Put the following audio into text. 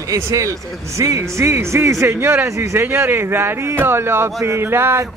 Es él. Sí, sí, sí, señoras y señores, Darío Lopilato.